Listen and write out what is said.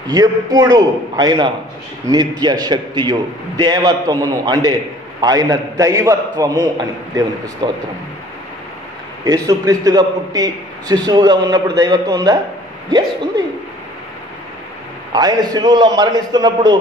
ఎప్పుడు ఆయన నిత్య శక్తియు దేవత్వమును, అంటే ఆయన దైవత్వము అని. దేవునికి స్తోత్రం. యేసుక్రీస్తుగా పుట్టి శిశువుగా ఉన్నప్పుడు దైవత్వం ఉందా? ఎస్, ఉంది. ఆయన శిలువలో మరణిస్తున్నప్పుడు.